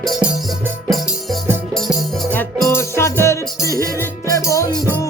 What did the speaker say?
এত সাদের পিহিরিতে বন্ধু।